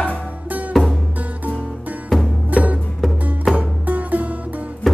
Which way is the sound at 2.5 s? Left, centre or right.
Right.